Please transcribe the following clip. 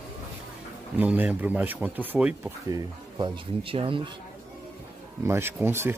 Não lembro mais quanto foi, porque faz 20 anos. Mas com certeza.